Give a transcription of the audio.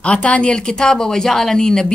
آتانی الکتاب وجعلنی۔